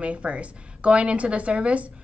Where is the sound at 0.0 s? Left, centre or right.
Right.